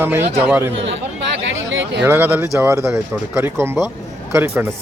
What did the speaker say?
ಮೈ ಜವಾರಿ ಮೈ, ಎಳಗದಲ್ಲಿ ಜವಾರಿದಾಗ ಐತೆ ನೋಡಿ. ಕರಿಕೊಂಬ, ಕರಿಕಣ್ಣು.